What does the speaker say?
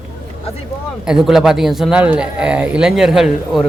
இதுக்குள்ளே பார்த்தீங்கன்னு சொன்னால் இளைஞர்கள் ஒரு